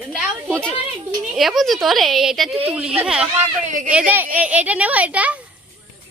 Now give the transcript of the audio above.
এ বুঝু তোরে এটা একটু তুলি। হ্যাঁ, এটা নেবো, এটা।